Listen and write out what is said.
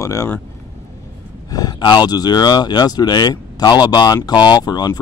Whatever. Al Jazeera yesterday, Taliban call for